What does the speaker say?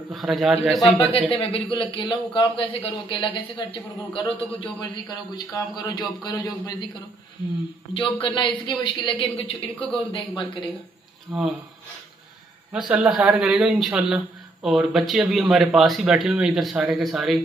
अखराजात वैसे ही पापा कहते हैं मैं बिल्कुल अकेला हूँ, काम कैसे करूँ, अकेला कैसे खर्चे करूँ, करो तुम जो मर्जी करो, कुछ काम करो, जॉब करो, जो मर्जी करो। जॉब करना इसलिए मुश्किल है कि इनको कौन देखभाल करेगा। हाँ बस अल्लाह खैर करेगा इंशाल्लाह। और बच्चे अभी हमारे पास ही बैठे हुए हैं इधर सारे के सारे।